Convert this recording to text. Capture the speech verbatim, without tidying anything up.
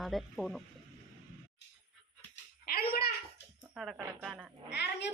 പോന്നു. അവിടെ കിടക്കാനാ. ഇറങ്ങി.